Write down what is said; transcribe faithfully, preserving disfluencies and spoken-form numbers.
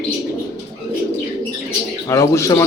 আর অবশ্যই আমার।